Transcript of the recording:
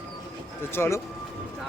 তো চলো।